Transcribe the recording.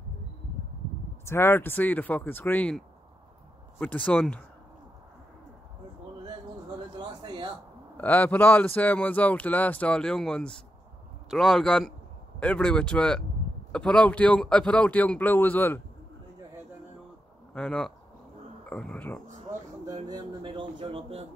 It's hard to see the fucking screen with the sun. I put all the same ones out, the last, all the young ones. They're all gone every which way. I put out the young blue as well. I know. Oh, no, no.